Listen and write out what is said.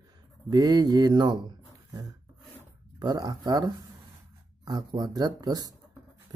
BY0 ya, per akar A kuadrat plus.